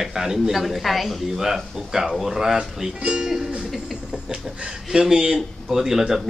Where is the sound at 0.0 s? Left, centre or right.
Centre.